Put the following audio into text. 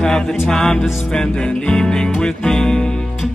Have the time to spend an evening with me.